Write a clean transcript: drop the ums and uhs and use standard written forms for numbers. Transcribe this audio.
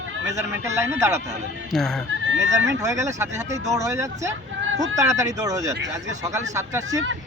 মেজারমেন্টের লাইনে দাঁড়াতে হবে। হ্যাঁ হ্যাঁ। মেজারমেন্ট হয়ে গেলে সাথে সাথেই দৌড় হয়ে যাচ্ছে, খুব তাড়াতাড়ি দৌড় হয়ে যাচ্ছে। আজকে সকাল 7টার শিফট।